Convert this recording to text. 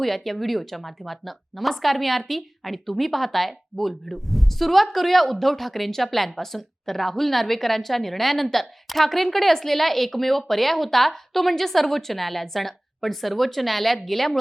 पाहूयात या व्हिडिओच्या माध्यमातून. नमस्कार, मी आरती आणि तुम्ही पाहताय बोल भिडू. सुरुवात करूया उद्धव ठाकरेंच्या प्लॅनपासून. तर राहुल नार्वेकरांच्या निर्णयानंतर ठाकरेंकडे असलेला एकमेव पर्याय होता तो म्हणजे सर्वोच्च न्यायालयात जाणं. पण सर्वोच्च न्यायालयात गेल्यामुळे